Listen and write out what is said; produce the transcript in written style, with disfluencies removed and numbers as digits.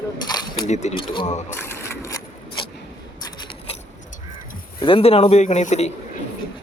വലിയ തിരിയിട്ടു. ആ, ഇതെന്തിനാണ് ഉപയോഗിക്കണേ ഈ തിരി?